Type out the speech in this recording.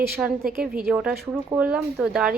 Station থেকে ভিডিওটা শুরু করলাম। তো দাঁড়িয়ে।